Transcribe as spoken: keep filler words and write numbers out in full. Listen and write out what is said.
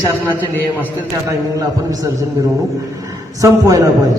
शासनाचे नियम असतील त्या टायमिंगला आपण विसर्जन मिरवणूक संपवायला पाहिजे.